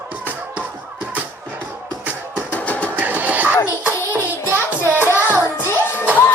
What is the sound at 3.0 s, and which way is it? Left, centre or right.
Music, right.